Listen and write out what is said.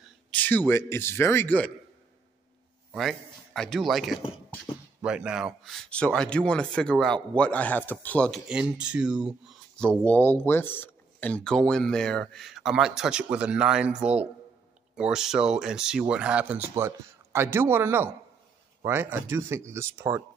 to it. It's very good, right? I do like it right now. So I do want to figure out what I have to plug into the wall with and go in there. I might touch it with a 9 volt or so and see what happens, but I do want to know, right? I do think that this part